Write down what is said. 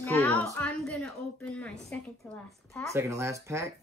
Now I'm going to open my second to last pack. Second to last pack.